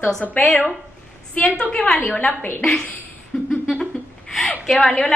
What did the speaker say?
Pero siento que valió la pena. Que valió la